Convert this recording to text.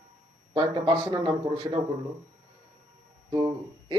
কয়েকটা পার্সনের নাম করো, সেটাও করলো। তো।